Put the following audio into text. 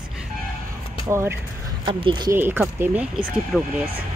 और अब देखिए एक हफ्ते में इसकी प्रोग्रेस।